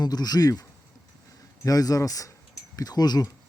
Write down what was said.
Дружив. Я ось зараз підходжу.